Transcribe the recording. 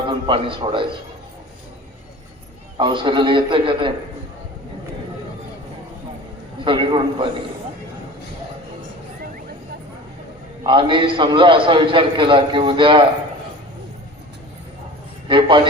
पाणी सोडायचं. अवसरीला येतं का नाही? सगळीकडून पाणी. आणि समजा असा विचार केला की उद्या हे पाणी.